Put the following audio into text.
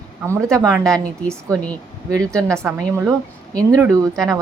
అమృత భాండాన్ని తీసుకొని వెళ్తున్న సమయంలో ఇంద్రుడు తన